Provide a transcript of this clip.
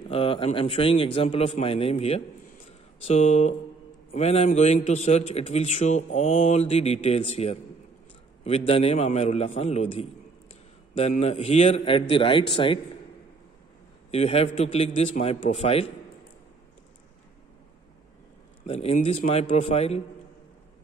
I'm showing example of my name here. So when I'm going to search, it will show all the details here with the name Amirullah Khan Lodhi. Then here at the right side, you have to click this my profile. Then in this my profile,